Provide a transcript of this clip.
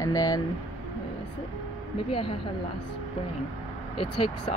And then, where is it? Maybe I had her last spring. It takes